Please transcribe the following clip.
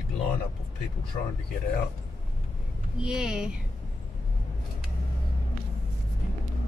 Lineup of people trying to get out. Yeah.